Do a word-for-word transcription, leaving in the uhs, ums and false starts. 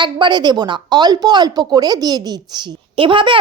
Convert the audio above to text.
একবারে দেব না, অল্প অল্প করে দিয়ে দিচ্ছি। এভাবে।